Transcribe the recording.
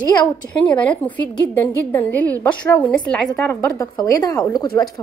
الدقيق أو الطحين يا بنات مفيد جدا جدا للبشره، والناس اللي عايزه تعرف بردك فوائدها هقول لكم دلوقتي.